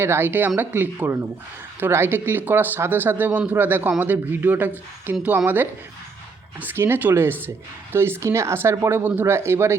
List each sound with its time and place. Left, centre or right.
0.0 s speech: right
6.6 s speech: right